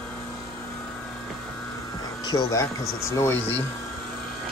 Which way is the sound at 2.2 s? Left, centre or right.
Centre.